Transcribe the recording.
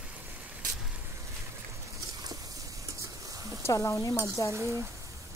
चलाउने मजाले।